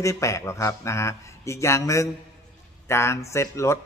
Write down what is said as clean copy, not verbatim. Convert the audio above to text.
ได้แปลกหรอกครับนะฮะอีกอย่างหนึ่ง การเซ็ตรถ